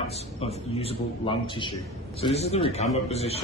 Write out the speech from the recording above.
Of usable lung tissue. So this is the recumbent position.